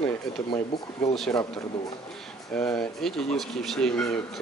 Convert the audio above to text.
Это MyBook Velociraptor 2. Эти диски все имеют